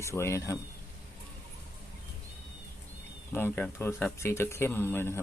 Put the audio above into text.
สวยนะครับ มองจากโทรศัพท์สีจะเข้มเลยนะครับ